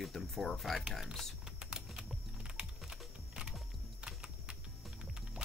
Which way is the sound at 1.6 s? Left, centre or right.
Centre.